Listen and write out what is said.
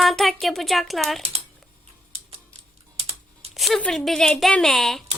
Atak yapacaklar. 0-1'e deme.